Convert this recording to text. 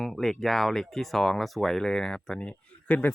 เหล็กยาวเหล็กที่สองแล้วสวยเลยนะครับ ตอนนี้ขึ้นเป็น